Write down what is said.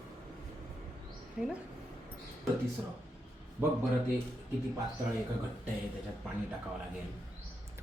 है ना? तिसरं बघ बरं, ते किती पातळ आहे का घट्ट आहे, त्याच्यात पाणी टाकावं लागेल.